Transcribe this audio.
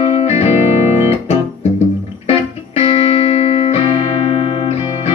(no speech)